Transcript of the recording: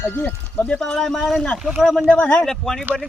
હજી બબે પાવડા મારે નાસ્તો કરવા મંડે પાછા. એટલે પાણી બની.